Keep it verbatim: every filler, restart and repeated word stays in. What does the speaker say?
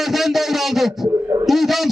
Devraldık. İdam.